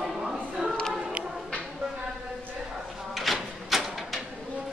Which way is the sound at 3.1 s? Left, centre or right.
Centre.